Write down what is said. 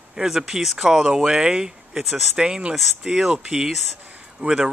Here's a piece called Away. It's a stainless steel piece with a